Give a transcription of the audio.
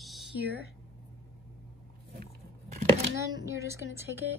Here. And then you're just gonna take it.